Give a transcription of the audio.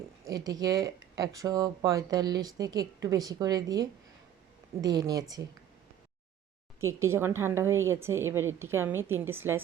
এটিকে 145 থেকে একটু বেশি করে দিয়ে দিয়ে নিয়েছি। কেকটি যখন ঠান্ডা হয়ে গেছে, এবার এটিকে আমি তিনটি স্লাইস।